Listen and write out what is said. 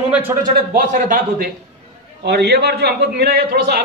मुंह में छोटे छोटे बहुत सारे दांत होते हैं और ये बार जो हमको मिला ये थोड़ा सा।